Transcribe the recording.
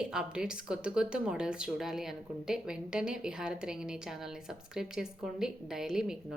Updates, కొత్త కొత్త models చూడాలి అనుకుంటే వెంటనే విహారతరంగిణి ఛానల్ని సబ్స్క్రైబ్ చేసుకోండి. డైలీ మీకు.